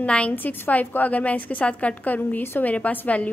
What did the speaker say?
965 को अगर मैं इसके साथ कट करूँगी तो मेरे पास वैल्यू।